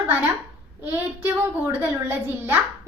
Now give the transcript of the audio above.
വനം ഏറ്റവും കൂടുതലുള്ള ജില്ല.